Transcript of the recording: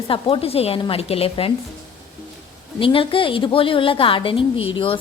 Support ചെയ്യാനും മടിക്കല്ലേ friends. നിങ്ങൾക്ക് ഇതുപോലെയുള്ള ഗാർഡനിങ് വീഡിയോസ്